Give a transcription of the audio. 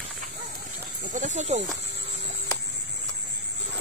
Mapatas mo, Chong.